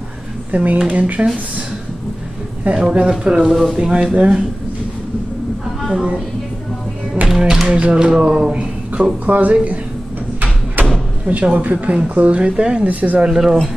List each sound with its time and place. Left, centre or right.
0.5 s speech: right
2.7 s speech: centre
5.8 s a sound: centre
7.2 s speech: centre
7.6 s speech: right
10.8 s door: right
11.2 s speech: right
12.8 s speech: right
13.3 s speech: centre